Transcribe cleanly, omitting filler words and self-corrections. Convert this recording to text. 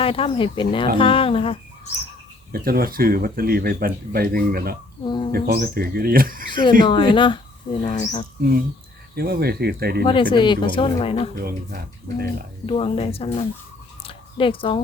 ายทำให้เป็นแนวทางนะคะ ก็จะว่าซื้อลอตเตอรี่ไปใบหนึ่งแล้วเนาะ อืม เจ้าของก็ถืออยู่ดี ซื้อน้อยเนาะซื้อน้อยครับ เรียกว่าไปซื้อใต้ดิน บ่ได้ซื้อเอกชนไว้เนาะ ดวงครับบ่ได้หลาย ดวงได้ซ้ำนั้นเลขสอง